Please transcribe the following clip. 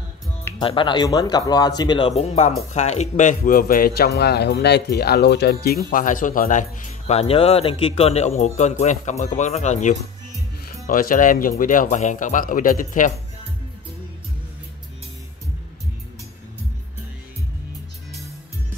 Đấy, bác nào yêu mến cặp loa JBL 4312XB vừa về trong ngày hôm nay thì alo cho em Chiến qua hai số điện thoại này và nhớ đăng ký kênh để ủng hộ kênh của em. Cảm ơn các bác rất là nhiều. Rồi sau đây em dừng video và hẹn các bác ở video tiếp theo.